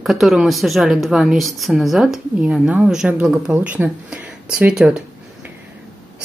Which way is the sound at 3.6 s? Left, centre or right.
Right.